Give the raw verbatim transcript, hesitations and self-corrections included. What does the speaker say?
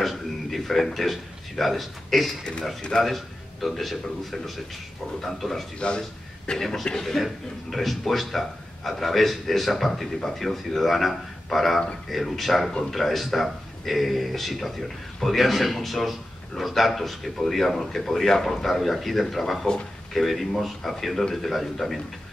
Diferentes ciudades. Es en las ciudades donde se producen los hechos. Por lo tanto, las ciudades tenemos que tener respuesta a través de esa participación ciudadana para eh, luchar contra esta eh, situación. Podrían ser muchos los datos que podríamos, que podría aportar hoy aquí del trabajo que venimos haciendo desde el Ayuntamiento.